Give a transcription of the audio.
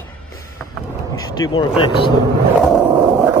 You should do more of this.